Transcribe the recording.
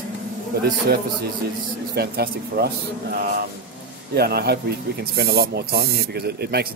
But this surface is fantastic for us. Yeah, and I hope we can spend a lot more time here because it makes a